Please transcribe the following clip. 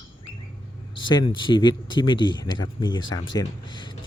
เส้นชีวิตที่ไม่ดีนะครับ มีอยู่ 3 เส้น